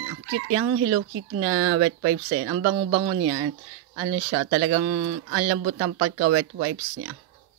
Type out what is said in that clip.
Ang cute, yung Hello Kitty na wet wipes na yun. Ang bango-bango niyan. Ano siya, talagang ang lambot ng pagka-wet wipes niya.